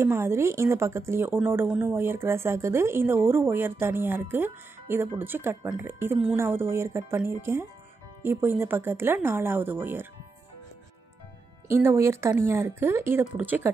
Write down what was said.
இதே மாதிரி இந்த பக்கத்துலேயே ஒன்றோட ஒன்று ஒயர் கிராஸ் ஆகுது. இந்த ஒரு ஒயர் தனியாக இருக்குது, இதை பிடிச்சி கட் பண்ணுறேன். இது மூணாவது ஒயர் கட் பண்ணியிருக்கேன். இப்போ இந்த பக்கத்தில் நாலாவது ஒயர், இந்த ஒயர் தனியாக இருக்குது, இதை பிடிச்சி கட்.